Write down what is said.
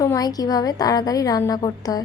সময় কীভাবে তাড়াতাড়ি রান্না করতে হয়।